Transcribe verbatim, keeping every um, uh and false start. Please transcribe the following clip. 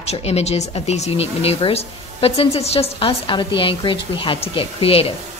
Images of these unique maneuvers, but since it's just us out at the anchorage, we had to get creative.